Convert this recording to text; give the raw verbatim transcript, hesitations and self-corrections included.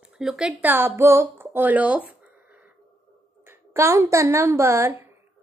Look at the book, all of. Count the number.